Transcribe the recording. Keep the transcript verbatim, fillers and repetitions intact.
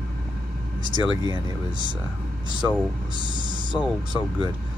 Still, again, it was uh, so, so, so good.